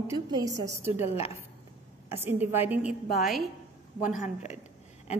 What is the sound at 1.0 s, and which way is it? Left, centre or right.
Speech, left.